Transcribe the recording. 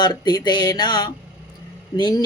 അർത്ഥിതേന.